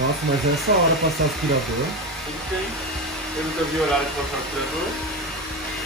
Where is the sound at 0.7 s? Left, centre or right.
Right.